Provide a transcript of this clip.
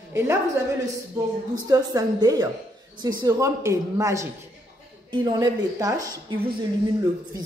Et là, vous avez le Booster Sunday. Ce sérum est magique. Il enlève les taches, il vous illumine le visage.